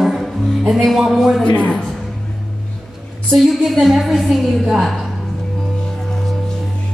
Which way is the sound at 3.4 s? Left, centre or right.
Centre.